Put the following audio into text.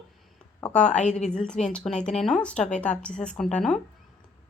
ఒక 5 విజిల్స్ వేయించుకుని అయితే నేను స్టవ్ అయితే ఆఫ్ చేసేసుకుంటాను.